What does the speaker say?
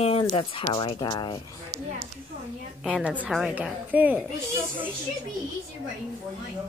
And that's how I got this. It should be easier, but you might.